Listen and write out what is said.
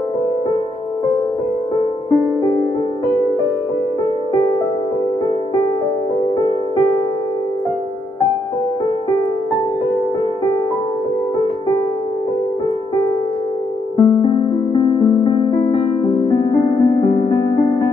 (no speech)